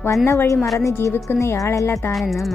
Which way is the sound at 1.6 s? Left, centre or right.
Left.